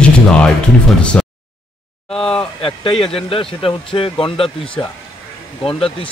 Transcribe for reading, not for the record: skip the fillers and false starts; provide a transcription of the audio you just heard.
Live 24/7. একটাই agenda, সেটা হচ্ছে গন্ডা তুইসা।